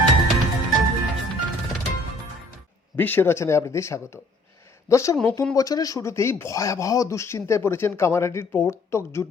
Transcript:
বিশ্বের রচনায় আপনাদের স্বাগত। দর্শক, নতুন বছরের শুরুতেই ভয়াবহ দুশ্চিন্তায় পড়েছেন কামারহাটির প্রবর্তক জুট।